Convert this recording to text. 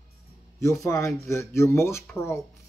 You'll find that your most